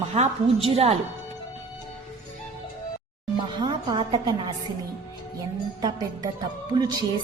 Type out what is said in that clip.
మహాపూజ్యురాలు, మహాపాతక నాశిని. ఎంత పెద్ద తప్పులు.